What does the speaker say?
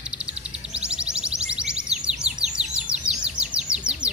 (no speech)